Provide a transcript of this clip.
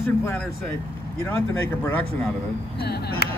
Planners say, you don't have to make a production out of it.